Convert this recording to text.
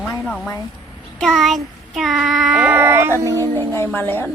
ไม่ลองไหม จอยจอ โอ้ ย นั่นยังไง ยังไงมาแล้ว